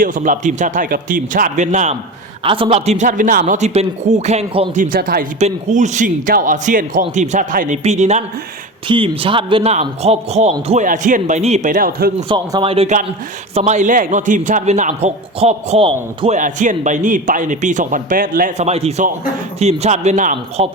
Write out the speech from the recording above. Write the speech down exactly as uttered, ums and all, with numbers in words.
ยวสำหรับทีมชาติไทยกับทีมชาติเวียดนามอ่ะสำหรับทีมชาติเวียดนามเนาะที่เป็นคู่แข่งของทีมชาติไทยที่เป็นคู่ชิงเจ้าอาเซียนของทีมชาติไทยในปีนี้นั้น ทีมชาติเวียดนามครอบครองถ้วยอาเซียนใบนี้ไปแล้วถึงสองสมัยด้วยกัน สมัยแรกเนาะทีมชาติเวียดนามครอบครองถ้วยอาเซียนใบนี้ไปในปี สองพันแปด และสมัยที่สองทีมชาติเวียดนามครอบ